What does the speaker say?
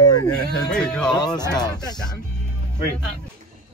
We're gonna head to Kaala's house. Wait.